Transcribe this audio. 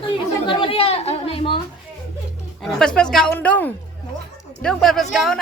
Ano mo? Paspas kaon dong. Dong paspas kaon.